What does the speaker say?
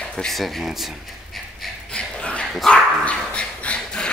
Good sit, handsome. Good sit, handsome.